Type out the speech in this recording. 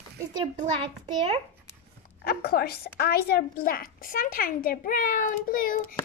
Is there black there? Of course, eyes are black. Sometimes they're brown, blue.